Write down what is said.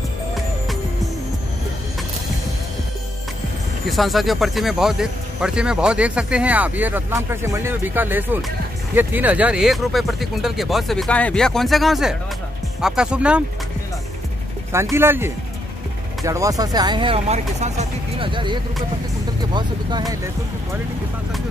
किसान साथियों, पर्ची में भाव देख सकते हैं आप। ये रतलाम कृषि मंडी में बिका लहसुन, ये 3001 रुपए प्रति क्विंटल के भाव से बिका है। भैया कौन से गांव से? आपका शुभ नाम? शांतिलाल जी, जड़वासा से आए हैं हमारे किसान साथी। 3001 रुपए प्रति क्विंटल के भाव से बिका है। लहसुन की क्वालिटी किसान साथियों।